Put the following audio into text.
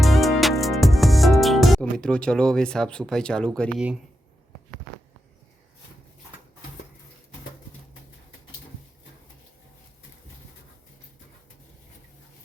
તો મિત્રો, ચલો હવે સાફ સફાઈ ચાલુ કરીએ.